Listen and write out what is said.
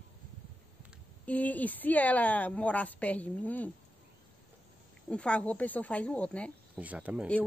E se ela morasse perto de mim, um favor a pessoa faz o outro, né? Exatamente.